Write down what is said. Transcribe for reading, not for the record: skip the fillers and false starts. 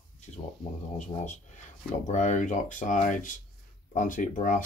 which is what one of those was. We've got browns, oxides, antique brass.